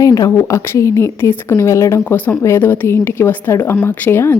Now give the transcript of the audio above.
రావు అక్షయ్ని తీసుకుని వెళ్ళడం కోసం వేదవతి ఇంటికి వస్తాడు. అమ్మ అక్షయ అని.